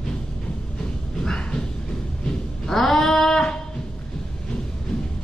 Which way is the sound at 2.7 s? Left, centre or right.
Centre.